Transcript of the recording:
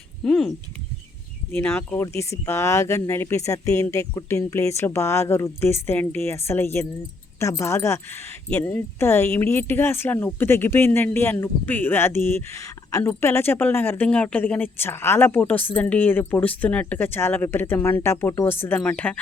దీని ఆకు ఒకటి తీసి బాగా నలిపేసి ఆ తేనెటీగ కుట్టిన ప్లేస్లో బాగా రుద్దేస్తే అండి అసలు ఎంత బాగా, ఎంత ఇమీడియట్గా అసలు ఆ నొప్పి తగ్గిపోయిందండి. ఆ నొప్పి ఎలా చెప్పాలో నాకు అర్థం కావట్లేదు, కానీ చాలా పోటు వస్తుందండి. ఏదో పొడుస్తున్నట్టుగా చాలా విపరీతం మంట పోటు వస్తుంది అనమాట.